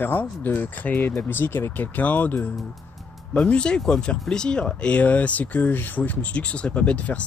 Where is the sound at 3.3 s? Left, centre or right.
Centre.